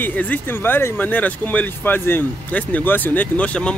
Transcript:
Existem várias maneiras como eles fazem esse negócio, né, que nós chamamos